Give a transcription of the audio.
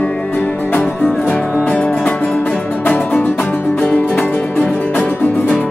(no speech)